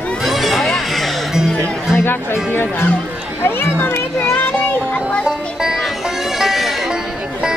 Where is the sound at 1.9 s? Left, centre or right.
Left.